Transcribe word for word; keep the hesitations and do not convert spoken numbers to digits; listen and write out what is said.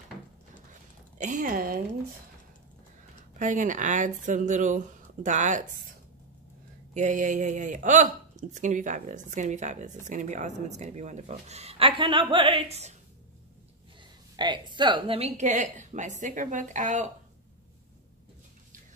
And probably gonna add some little dots. Yeah, yeah, yeah, yeah, yeah. Oh, it's gonna be fabulous. It's gonna be fabulous. It's gonna be awesome. It's gonna be wonderful. I cannot wait. All right, so let me get my sticker book out.